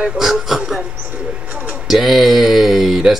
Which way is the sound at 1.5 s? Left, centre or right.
Right.